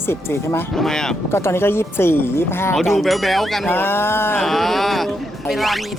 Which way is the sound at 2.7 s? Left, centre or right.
Centre.